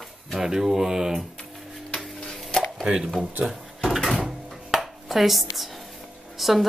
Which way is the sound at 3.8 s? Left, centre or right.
Centre.